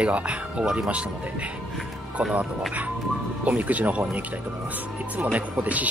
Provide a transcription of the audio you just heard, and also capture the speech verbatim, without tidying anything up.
が終わりましたので、この後はおみくじの方に行きたいと思います。いつもね、ここで。